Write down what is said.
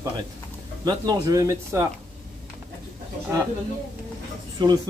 Maintenant, je vais mettre ça sur le feu.